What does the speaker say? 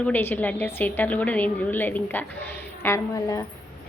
కూడా వేసిళ్ళు అంటే షట్టర్లు కూడా నేను చూడలేదు ఇంకా. నార్మల్.